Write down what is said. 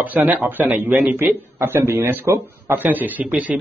Option है, option A UNEP, option B UNESCO, option C CPCB।